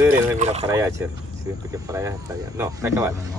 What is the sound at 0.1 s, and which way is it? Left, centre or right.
Speech, centre.